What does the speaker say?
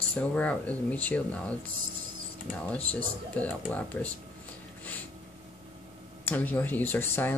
Snover out as a meat shield. Now let's just put out Lapras. And we can go ahead and use our Silent.